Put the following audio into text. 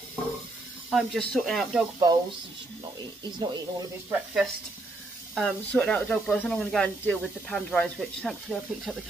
I'm just sorting out dog bowls. He's not eating all of his breakfast. Sorting out the dog bowls, and I'm going to go and deal with the panda eyes, which thankfully I picked up the